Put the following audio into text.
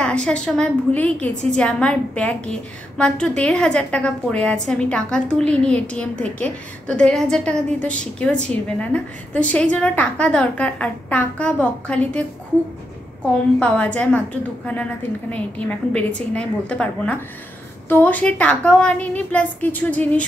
আসার সময় ভুলেই গেছি যে আমার ব্যাগে মাত্র 1500 টাকা পড়ে আছে, আমি টাকা তুলিনি এটিএম থেকে। তো 1500 টাকা দিয়ে তো শিখেও ছিঁড়বে না, না তো সেই জন্য টাকা দরকার। আর টাকা বকখালিতে খুব কম পাওয়া যায়, মাত্র 2খানা না 3খানা এটিএম, এখন বেড়েছে কিনা আমি বলতে পারবো না। তো সে টাকাও আনিনি, প্লাস কিছু জিনিস।